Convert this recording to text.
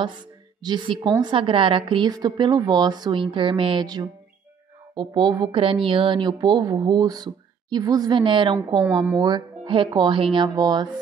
De se consagrar a Cristo pelo vosso intermédio. O povo ucraniano e o povo russo, que vos veneram com amor, recorrem a vós.